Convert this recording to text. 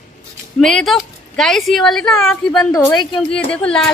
मेरी तो गाइस ये वाली ना आँख ही बंद हो गई, क्योंकि ये देखो लाल।